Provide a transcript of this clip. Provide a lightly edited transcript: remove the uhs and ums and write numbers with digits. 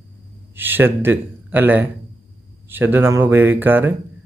ഷദ് അല്ലേ? ഷദ് നമ്മൾ ഉപയോഗിക്കാറ്.